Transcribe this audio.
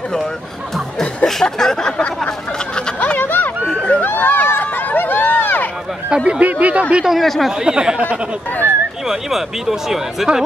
あ、やばい、すごい、すごい。あ、ビートお願いします。いいね。今ビート欲しいよね。絶対。